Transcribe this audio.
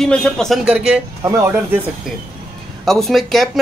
में से पसंद करके हमें ऑर्डर दे सकते हैं। अब उसमें कैप में।